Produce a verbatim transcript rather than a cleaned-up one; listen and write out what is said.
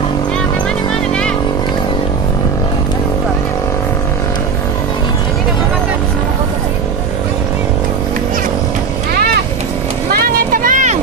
Ya, mana mana deh.